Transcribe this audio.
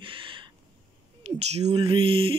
Jewelry.